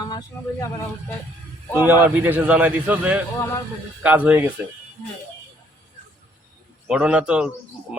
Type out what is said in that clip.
আমার সঙ্গে বলি আবার অবস্থা। তুমি আমার বিদেশে জানাই দিছো যে ও আমার বলেছে। কাজ হয়ে গেছে। হ্যাঁ। ঘটনা তো।